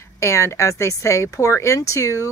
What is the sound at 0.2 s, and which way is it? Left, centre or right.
Speech, left.